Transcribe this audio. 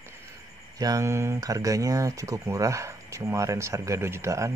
Yang harganya cukup murah, cuma range harga 2 jutaan.